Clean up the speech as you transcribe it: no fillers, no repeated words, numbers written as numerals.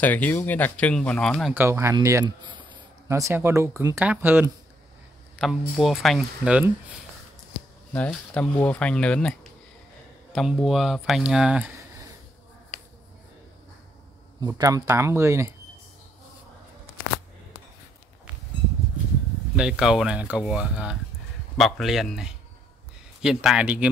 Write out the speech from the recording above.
Sở hữu cái đặc trưng của nó là cầu hàn liền, nó sẽ có độ cứng cáp hơn, tăm bua phanh lớn. Đấy, tăm bua phanh lớn này, tăm bua phanh 180 này. Đây cầu này là cầu bọc liền này. Hiện tại thì cái